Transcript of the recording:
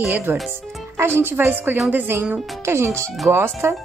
Edwards, a gente vai escolher um desenho que a gente gosta.